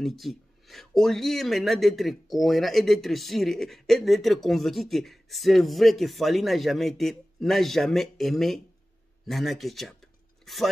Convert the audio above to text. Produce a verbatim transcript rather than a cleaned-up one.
Niki. Au lieu maintenant d'être cohérent et d'être sûr et d'être convaincu que c'est vrai que Fally n'a jamais été, n'a jamais aimé Nana Ketchup.